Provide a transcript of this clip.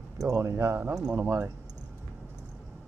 ပြောနေကြတာနော်မောင်နှမတွေ။